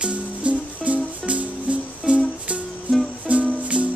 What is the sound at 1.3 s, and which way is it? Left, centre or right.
Music, right.